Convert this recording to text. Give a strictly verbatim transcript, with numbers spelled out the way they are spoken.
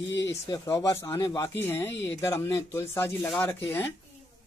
ये इस पे फ्लावर्स आने बाकी हैं। ये इधर हमने तुलसा जी लगा रखे हैं।